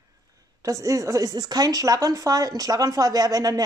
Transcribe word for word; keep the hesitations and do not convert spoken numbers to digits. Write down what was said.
Das ist, also es ist kein Schlaganfall. Ein Schlaganfall wäre, wenn dann eine